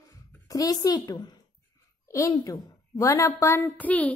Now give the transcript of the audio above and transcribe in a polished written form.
Three C two into one upon three.